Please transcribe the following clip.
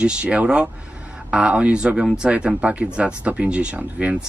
30 euro, a oni zrobią cały ten pakiet za 150, więc.